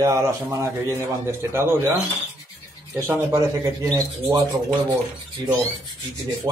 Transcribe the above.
Ya la semana que viene van destetados ya. Esa me parece que tiene 4 huevos y de